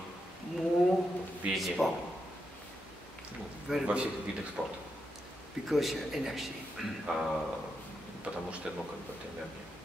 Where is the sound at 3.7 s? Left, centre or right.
Centre.